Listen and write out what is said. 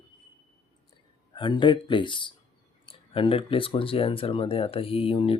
100 place, 100 place कोणची आन्सरमध्ये? आता ही unit.